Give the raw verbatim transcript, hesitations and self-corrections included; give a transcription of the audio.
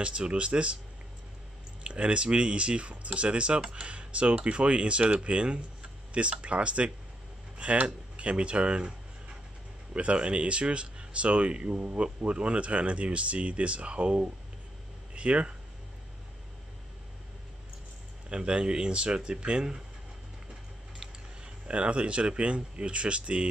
To lose this, and it's really easy to set this up. So before you insert the pin, this plastic head can be turned without any issues. So you would want to turn until you see this hole here, and then you insert the pin, and after insert the pin, you twist the